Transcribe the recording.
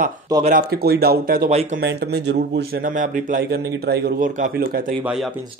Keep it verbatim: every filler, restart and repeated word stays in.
तो अगर आपके कोई डाउट है तो भाई कमेंट में जरूर पूछ लेना, मैं आप रिप्लाई करने की ट्राई करूंगा। और काफ़ी लोग कहते हैं कि भाई आप इंस्टा।